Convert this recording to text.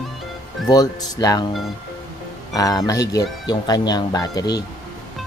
Volts lang mahigit yung kanyang battery.